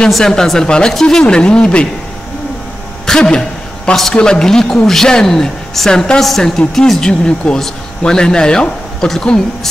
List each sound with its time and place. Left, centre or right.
0.2 s a woman's voice: centre
3.1 s a sound: centre
4.1 s a woman's voice: centre